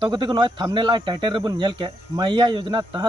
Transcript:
ᱛᱚ ᱜᱟᱛᱮ ᱠᱚ, ᱱᱚᱜᱼᱚᱭ ᱛᱷᱟᱢᱵᱱᱮᱞ ᱟᱨ ᱴᱟᱭᱴᱮᱞ ᱨᱮᱵᱚᱱ ᱧᱮᱞ ᱠᱮᱫ, ᱢᱟᱭᱟ ᱭᱳᱡᱽᱱᱟ ᱛᱟᱦᱟᱛ।